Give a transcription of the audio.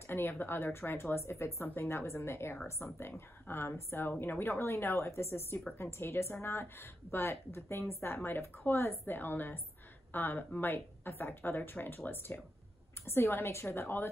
Any of the other tarantulas if it's something that was in the air or something. So, you know, we don't really know if this is super contagious or not, but the things that might have caused the illness might affect other tarantulas too. So you want to make sure that all the